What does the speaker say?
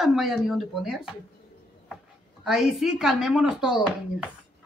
No haya ni dónde ponerse. Ahí sí, calmémonos todos, niñas.